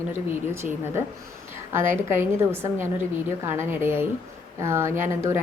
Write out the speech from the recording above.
ഇങ്ങനൊരു വീഡിയോ ചെയ്യുന്നത്. അതായത് കഴിഞ്ഞ ദിവസം ഞാനൊരു വീഡിയോ കാണാനിടയായി. ഞാനെന്തോ